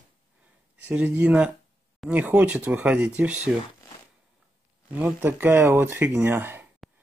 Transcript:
Середина не хочет выходить, и все. Вот такая вот фигня.